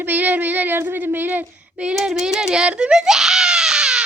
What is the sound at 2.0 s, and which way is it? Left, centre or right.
Baby cry, centre.